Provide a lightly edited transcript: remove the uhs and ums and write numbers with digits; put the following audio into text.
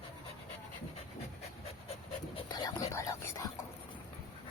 Talaga balagis ako.